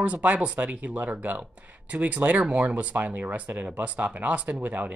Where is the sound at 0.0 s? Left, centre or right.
Right.